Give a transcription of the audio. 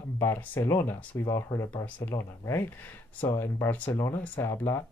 Barcelona. So we've all heard of Barcelona, right? So in Barcelona se habla